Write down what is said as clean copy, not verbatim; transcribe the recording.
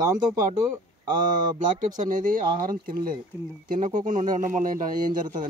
దాంతోపాటు ఆ black tips అనేది ఆహారం తినలేదు. తినకోకుండా ఉండడం వల్ల ఏం జరుగుతుంది?